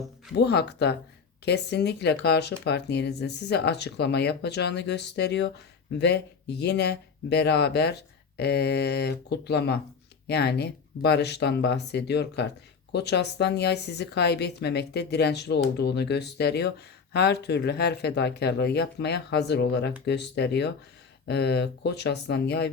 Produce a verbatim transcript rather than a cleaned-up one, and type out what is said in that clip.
Bu hakta kesinlikle karşı partnerinizin size açıklama yapacağını gösteriyor ve yine beraber e, kutlama, yani barıştan bahsediyor kart. Koç, Aslan, Yay sizi kaybetmemekte dirençli olduğunu gösteriyor. Her türlü her fedakarlığı yapmaya hazır olarak gösteriyor. Ee, Koç, Aslan, Yay.